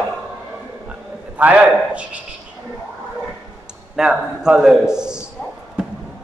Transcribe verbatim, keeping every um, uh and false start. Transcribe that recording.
Thái ơi. Now, colors.